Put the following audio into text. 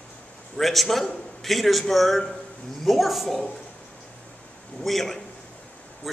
Richmond, Petersburg, Norfolk, Wheeling. We're